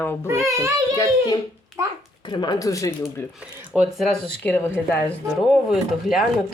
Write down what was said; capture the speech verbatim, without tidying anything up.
Обличчі. Я такі крема дуже люблю. От зразу шкіра виглядає здоровою, доглянутою.